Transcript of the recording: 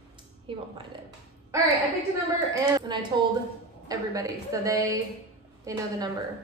He won't find it. All right, I picked a number and I told everybody, so they know the number.